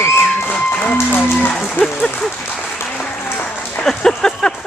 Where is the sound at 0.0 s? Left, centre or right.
Left.